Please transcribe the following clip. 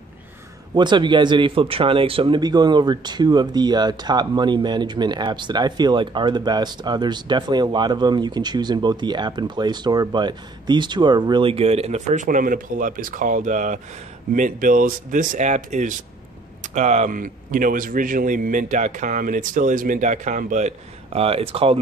What's up, you guys? At Fliptroniks. So I'm going to be going over two of the top money management apps that I feel like are the best. There's definitely a lot of them you can choose in both the app and Play Store, but these two are really good. And the first one I'm going to pull up is called Mint Bills. This app is, was originally Mint.com, and it still is Mint.com, but it's called